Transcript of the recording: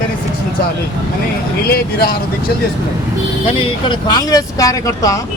శిక్షించాలి అని రిలే నిరాహార దీక్షలు చేసుకున్నారు. కానీ ఇక్కడ కాంగ్రెస్ కార్యకర్త